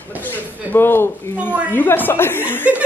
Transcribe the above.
Bro, you got so.